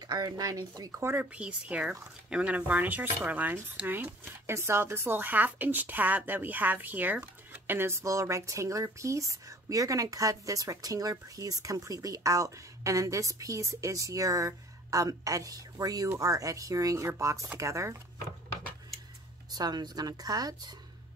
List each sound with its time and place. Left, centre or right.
0.1 s speech: right
1.1 s speech: centre
4.5 s speech: right
7.7 s speech: right
19.5 s speech: right